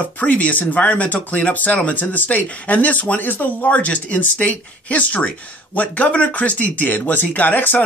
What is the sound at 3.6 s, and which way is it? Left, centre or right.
Speech, left.